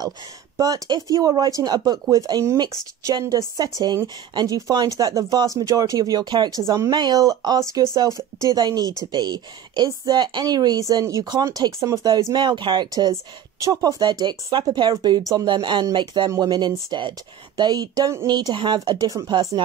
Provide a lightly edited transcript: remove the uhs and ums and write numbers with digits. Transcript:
But if you are writing a book with a mixed gender setting and you find that the vast majority of your characters are male, ask yourself, do they need to be? Is there any reason you can't take some of those male characters, chop off their dicks, slap a pair of boobs on them, and make them women instead? They don't need to have a different personality.